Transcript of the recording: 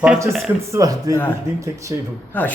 Parça sıkıntısı var diye bildiğim tek şey bu. Ha.